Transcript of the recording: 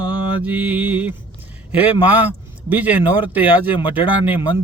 જી. હે માં, બીજે નોરતે આજે મઢડાને મંદિર.